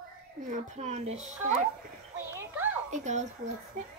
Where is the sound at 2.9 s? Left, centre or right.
Right.